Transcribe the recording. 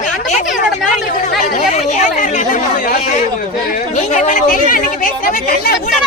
அந்த பக்கம் என்னோட நிலைமை இருக்குது. நான் இது எப்படி நீங்க இவ்வளவு தெளிவா இன்னைக்கு பேசுறவ நல்லா.